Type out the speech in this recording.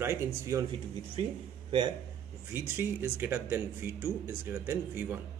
Right in V1, V2, V3, where V3 is greater than V2 is greater than V1.